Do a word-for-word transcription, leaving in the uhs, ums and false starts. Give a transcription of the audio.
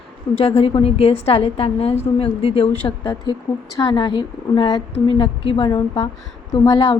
तुमच्या घरी कोणी गेस्ट आले त्यांना तुम्ही अगदी देऊ शकतात. हे खूप छान आहे. उन्हाळ्यात तुम्ही नक्की बनवून पहा. तुम्हाला.